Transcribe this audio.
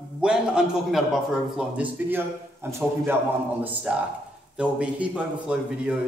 When I'm talking about a buffer overflow in this video, I'm talking about one on the stack. There will be heap overflow videos.